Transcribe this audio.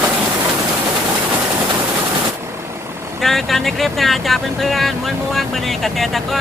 เจอกันในคลิปหน้าจ้าเพื่อนๆม่วนๆมื้อนี้เกษตรกร